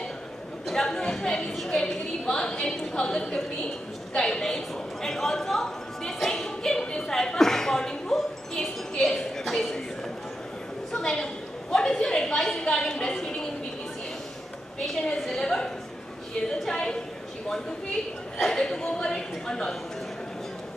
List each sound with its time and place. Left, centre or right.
0.7 s a woman's voice: centre
4.1 s a sound: centre
10.9 s a woman's voice: centre
15.1 s a woman's voice: centre
18.4 s a woman's voice: centre